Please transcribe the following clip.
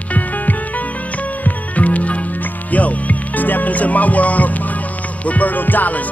Yo, step into my world. Roberto Dollars.